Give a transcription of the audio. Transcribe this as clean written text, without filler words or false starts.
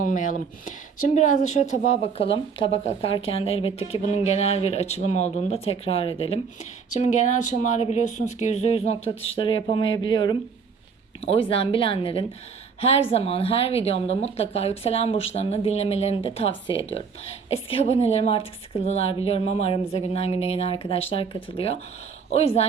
Yanılmayalım. Şimdi biraz da şöyle tabağa bakalım. Tabak akarken de elbette ki bunun genel bir açılım olduğunu da tekrar edelim. Şimdi genel açılımlarda biliyorsunuz ki %100 nokta atışları yapamayabiliyorum. O yüzden bilenlerin her zaman her videomda mutlaka yükselen burçlarını dinlemelerini de tavsiye ediyorum. Eski abonelerim artık sıkıldılar biliyorum ama aramıza günden güne yeni arkadaşlar katılıyor. O yüzden